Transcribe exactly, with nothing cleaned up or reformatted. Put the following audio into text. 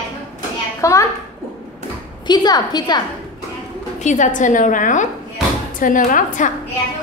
Come on. Pizza, pizza. Pizza, turn around. Turn around. Tap.